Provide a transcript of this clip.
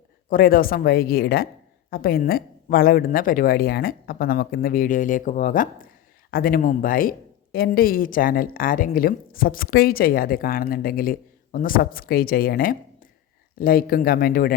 കുറേ ദിവസം വൈകി ഇടാൻ. അപ്പോൾ ഇന്ന് വളമിടുന്ന പരിപാടിയാണ്. അപ്പോൾ നമുക്കിന്ന് വീഡിയോയിലേക്ക് പോകാം. അതിനു മുമ്പായി എന്റെ ഈ ചാനൽ ആരെങ്കിലും സബ്സ്ക്രൈബ് ചെയ്യാതെ കാണുന്നുണ്ടെങ്കിൽ ഒന്ന് സബ്സ്ക്രൈബ് ചെയ്യണേ, ലൈക്കും കമൻറ്റും ഇടണേ.